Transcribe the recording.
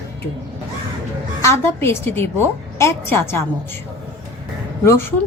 আদা পেস্ট দিব 1 চা চামচ, রসুন।